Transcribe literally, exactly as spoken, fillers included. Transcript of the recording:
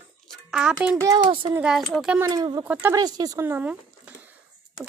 ఆ పెయింటే వస్తుంది guys. Okay, మనం ఇప్పుడు కొత్త బ్రష్ తీసుకుందాము.